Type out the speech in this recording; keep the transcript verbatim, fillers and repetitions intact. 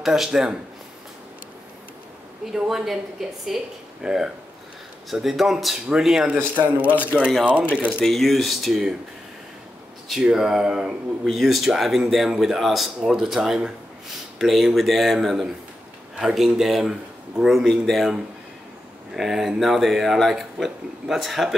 Touch them. You don't want them to get sick. Yeah. So they don't really understand what's going on because they used to to uh, we used to having them with us all the time, playing with them and um, hugging them, grooming them, and now they are like, what what's happening?